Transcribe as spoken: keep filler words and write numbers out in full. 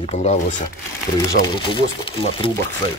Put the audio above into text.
Понравилося. Приїжджав руководство на трубах все.